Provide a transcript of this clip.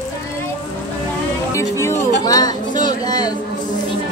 Review bakso, guys.